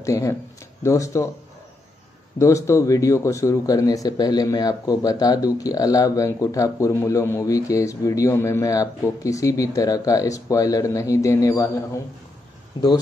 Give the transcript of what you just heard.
हैं। दोस्तों वीडियो को शुरू करने से पहले मैं आपको बता दूं कि अला वैकुंठपुरमुलो मूवी के इस वीडियो में मैं आपको किसी भी तरह का स्पॉइलर नहीं देने वाला हूं।